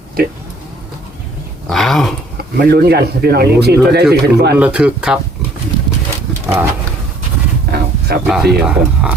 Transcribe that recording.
อ้าว มันลุ้นกันพี่น้อง ลุ้น ที่ตัวได้ ระทึก สิขึ้นก่อน ลุ้นระทึกครับ อ้าวครับพี่ครับผม